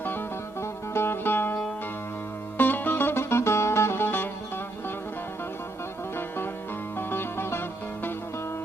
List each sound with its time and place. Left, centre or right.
0.6 s music: left
6.1 s music: left